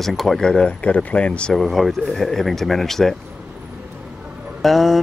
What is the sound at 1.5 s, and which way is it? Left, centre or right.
Speech, centre.